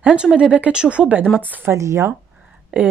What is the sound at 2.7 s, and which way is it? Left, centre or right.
Speech, right.